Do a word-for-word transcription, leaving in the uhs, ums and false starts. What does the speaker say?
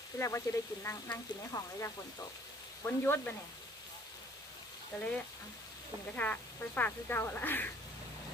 ที่แรกว่าจะได้กินนั่งนั่งกินในห้องเลยจ้ะฝนตกฝนหยุดปะเนี่ย ก็เลยอ่ะกินกระทะไฟฟ้าคือเก่าละ